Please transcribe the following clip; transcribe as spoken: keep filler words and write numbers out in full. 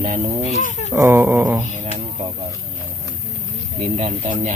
นานู้น โอ้โอ้โอ้ ในนั้นก็ก็ ดินดอนตอนใหญ่.